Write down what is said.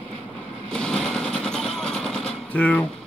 2.